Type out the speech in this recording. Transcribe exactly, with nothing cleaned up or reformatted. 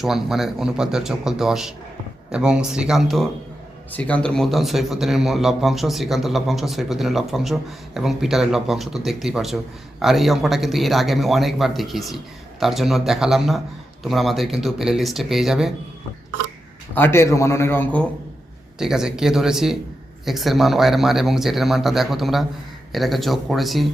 One মানে অনুপাতের যোগফল দশ। এবং শ্রীকান্ত শ্রীকান্তর মূলধন, সৈফুদ্দিনের লভ্যাংশ, শ্রীকান্তর লভ্যাংশ, সৈফুদ্দিনের লভ্যাংশ এবং পিটারের লভ্যাংশ তো দেখতেই পারছো। আর এই অঙ্কটা কিন্তু এর আগে আমি অনেকবার দেখিয়েছি, তার জন্য দেখালাম না, তোমরা আমাদের কিন্তু প্লে লিস্টে পেয়ে যাবে। আটের রোমাননের অঙ্ক, ঠিক আছে, কে ধরেছি, এক্সের মান, ওয়াইয়ের মান এবং জেডের মানটা দেখো তোমরা, এটাকে যোগ করেছি।